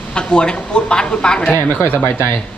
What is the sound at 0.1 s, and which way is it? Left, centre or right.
Speech, left.